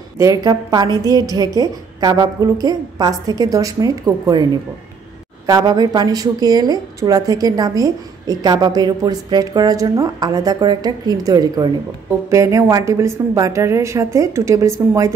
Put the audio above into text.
1.5 cup পানি দিয়ে ঢেকে কাবাবগুলোকে 5 থেকে 10 মিনিট কুক করে নেব। কাবাবের পানি শুকিয়ে এলে চুলা থেকে নামিয়ে এই কাবাবের উপর স্প্রেড করার জন্য আলাদা করে একটা ক্রিম তৈরি করে নেব। তো প্যানে 1 টেবিল স্পুন বাটারের সাথে 2 টেবিল স্পুন ময়দা।